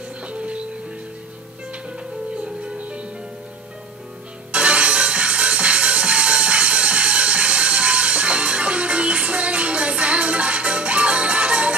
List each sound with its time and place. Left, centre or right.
0.3 s music: right
2.4 s music: centre
4.5 s music: right